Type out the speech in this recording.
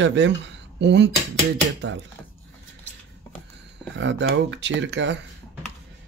Avem unt vegetal. Adaug circa